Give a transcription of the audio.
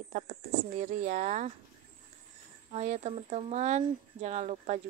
Kita petik sendiri ya. Oh ya teman-teman, jangan lupa juga.